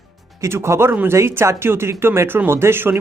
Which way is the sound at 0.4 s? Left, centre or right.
Right.